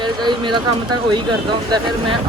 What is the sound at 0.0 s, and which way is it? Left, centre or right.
Speech, centre.